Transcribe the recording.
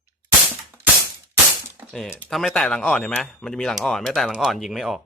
นี่ถ้าไม่แตะหลังอ่อนเห็นไหมมันจะมีหลังอ่อน ไม่แตะหลังอ่อนยิงไม่ออก